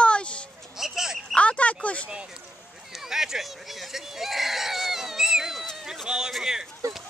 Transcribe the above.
Koş. Altay koş. Patrick. Get the ball over here.